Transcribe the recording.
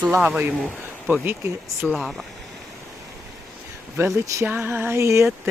Слава йому, повіки слава. Величаєте.